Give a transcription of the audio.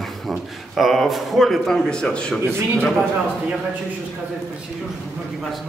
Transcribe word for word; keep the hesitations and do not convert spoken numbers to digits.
Вот. А в холле там висят еще. Извините, пожалуйста, я хочу еще сказать про Сережу. Многие вас